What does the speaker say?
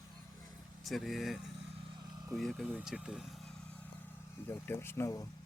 ചെറിയ കുഴിയൊക്കെ കുഴിച്ചിട്ട് ചവിട്ടിയ പ്രശ്നമാവോ?